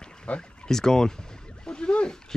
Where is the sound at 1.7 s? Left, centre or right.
Left.